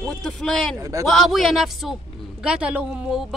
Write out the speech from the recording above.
والطفلين وأبويا نفسه قتلهم.